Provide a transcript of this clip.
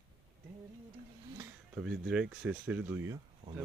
Tabii direkt sesleri duyuyor. Ondan.